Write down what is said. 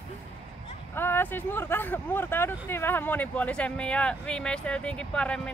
Siis murtauduttiin vähän monipuolisemmin ja viimeisteltiinkin paremmin.